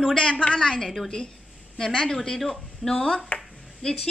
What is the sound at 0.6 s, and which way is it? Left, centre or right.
Speech, centre.